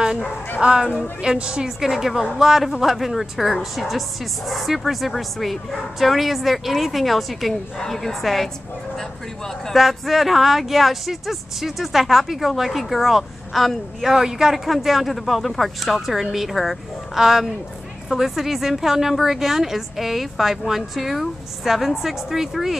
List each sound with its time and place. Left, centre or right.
0.6 s a woman's voice: centre
9.7 s a woman's voice: centre
14.1 s a woman's voice: centre